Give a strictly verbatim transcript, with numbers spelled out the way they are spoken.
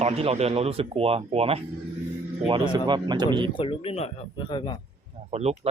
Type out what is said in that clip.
ตอนที่เราเดินเรารู้สึกกลัวกลัวไหม กลัวรู้สึกว่ามันจะมี ขนลุกนิดหน่อยครับไม่ค่อยมาก ขนลุก。